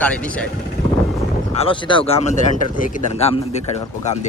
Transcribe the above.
કાળી નિશાળ. હાલો, સીધા ગામ અંદર એન્ટર થઈ. કીધા ગામ નથી દેખાડ્યું, હરખું ગામ.